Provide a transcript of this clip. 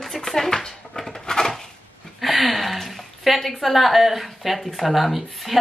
Cent. Fertigsalami.